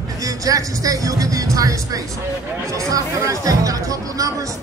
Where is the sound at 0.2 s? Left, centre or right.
Right.